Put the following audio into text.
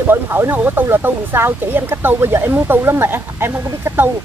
Bởi em hỏi nó ủa tu là tu làm sao, chỉ em cách tu, bây giờ em muốn tu lắm mà em không có biết cách tu.